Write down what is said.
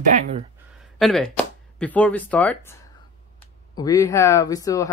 Banger. Anyway, before we start, we still